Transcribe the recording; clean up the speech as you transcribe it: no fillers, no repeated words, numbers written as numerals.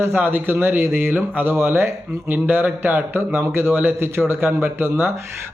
സാധിക്കുന്ന രീതിയിലും അതുപോലെ ഇൻഡയറക്റ്റായിട്ട് നമുക്കിതുപോലെ എത്തിച്ചു കൊടുക്കാൻ പറ്റുന്ന.